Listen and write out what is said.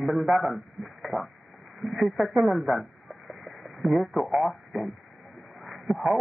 Vrindavan, Sri Sachinandan used to ask them, how